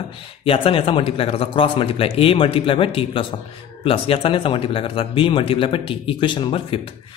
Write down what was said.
याचा आणि याचा मल्टिप्लाय करायचा, cross multiply, a multiply by t plus one plus याचा आणि याचा मल्टिप्लाय करायचा, b multiply by t, equation number fifth.